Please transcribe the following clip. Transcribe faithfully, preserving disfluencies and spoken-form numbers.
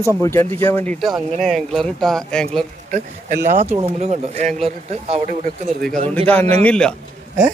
സംഭവിക്കാണ്ടിരിക്കാൻ വേണ്ടിയിട്ട് അങ്ങനെ ആംഗ്ലർ ഇട്ട് ആംഗ്ലർ ഇട്ട് എല്ലാ തൂണുമ്പിലും കണ്ടോ, ആംഗ്ലർ ഇട്ട് അവിടെ ഇവിടെ ഒക്കെ നിർത്തിക്കുക. അതുകൊണ്ട് ഇത് അനങ്ങില്ല. ഏഹ്.